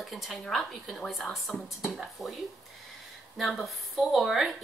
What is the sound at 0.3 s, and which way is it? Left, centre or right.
Speech, centre.